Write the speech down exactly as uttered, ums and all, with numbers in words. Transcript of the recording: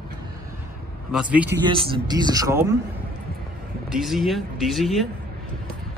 Was wichtig ist, sind diese Schrauben. Diese hier, diese hier.